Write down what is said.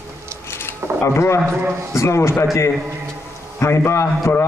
Або, знову ж таки, ганьба, пора.